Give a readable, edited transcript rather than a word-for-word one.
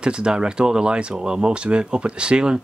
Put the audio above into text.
To direct all the light, or well most of it, up at the ceiling.